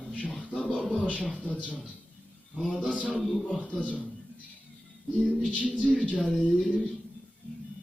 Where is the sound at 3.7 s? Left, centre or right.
Left.